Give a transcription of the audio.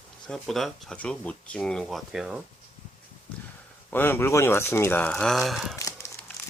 생각보다 자주 못 찍는 것 같아요. 오늘 물건이 왔습니다.